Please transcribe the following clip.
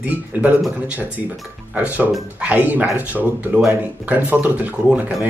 دي البلد ما كانتش هتسيبك. عرفتش أرد حقيقي، ما عرفتش أرد، اللي هو يعني وكان فترة الكورونا كمان.